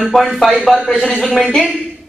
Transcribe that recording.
1.5 bar pressure is being maintained.